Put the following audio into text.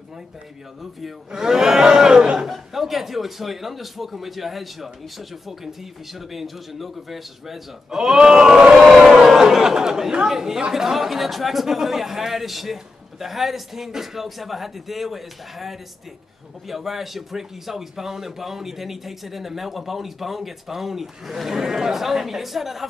Good night, baby, I love you. Don't get too excited, I'm just fucking with your headshot. He's such a fucking thief, he should have been judging Nugget versus Redza. Oh! You can talk in your tracks about how your hard as shit, but the hardest thing this bloke's ever had to deal with is the hardest dick. Up your arse, you prick, he's always bone and bony, then he takes it in the mouth and bony's bone gets bony. It's on me, you said I'd have